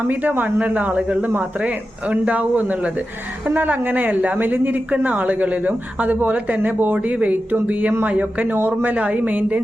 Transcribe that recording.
അമിതവണ്ണമുള്ള ആളുകളിൽ മാത്രമേ ഉണ്ടാവൂ എന്നുള്ളത്. എന്നാൽ അങ്ങനെയല്ല, മെലിഞ്ഞിരിക്കുന്ന ആളുകളിലും അതുപോലെ തന്നെ ബോഡി വെയ്റ്റും BMI ഒക്കെ നോർമലായി മെയിൻറ്റെയിൻ